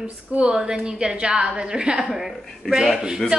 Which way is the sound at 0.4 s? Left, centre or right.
Centre.